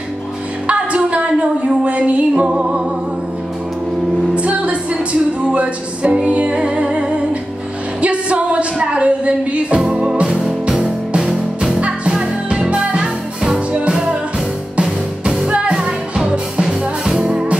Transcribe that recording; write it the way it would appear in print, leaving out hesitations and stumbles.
I do not know you anymore. To listen to the words you're saying, you're so much louder than before. I try to live my life without you, but I am holding in the past.